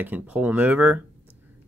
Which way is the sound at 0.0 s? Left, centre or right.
Centre.